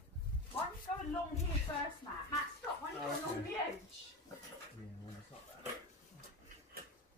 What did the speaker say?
Why don't you go along here first, Matt? Matt, stop. Why don't you go along the edge? Yeah, well, it's not bad.